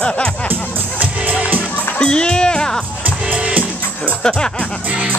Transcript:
Yeah!